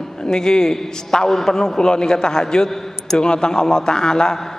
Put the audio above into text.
Niki setahun penuh kula niki tahajud donga teng Allah Taala.